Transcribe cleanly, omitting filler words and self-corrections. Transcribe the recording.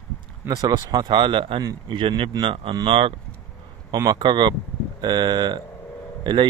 نسأل الله سبحانه وتعالى أن يجنبنا النار وما قرب إليه.